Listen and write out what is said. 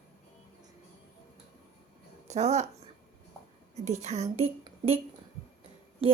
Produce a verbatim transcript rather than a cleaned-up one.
โซ่ ดิกหางดิกดิก